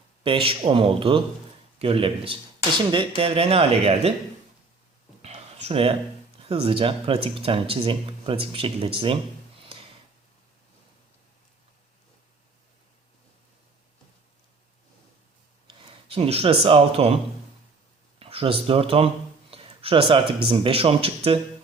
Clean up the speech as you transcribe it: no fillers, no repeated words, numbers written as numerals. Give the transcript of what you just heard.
5 ohm olduğu görülebilir. Ve şimdi devre ne hale geldi? Şuraya hızlıca pratik bir tane çizeyim. Pratik bir şekilde çizeyim. Şimdi şurası 6 ohm. Şurası 4 ohm. Şurası artık bizim 5 ohm çıktı.